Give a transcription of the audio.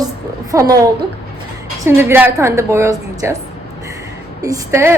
Fanı olduk. Şimdi birer tane de boyoz yiyeceğiz. İşte.